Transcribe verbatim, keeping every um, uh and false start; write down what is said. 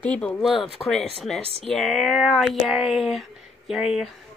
People love Christmas. Yeah, yeah, yeah.